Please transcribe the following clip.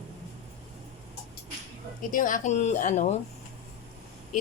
Ito yung aking ano,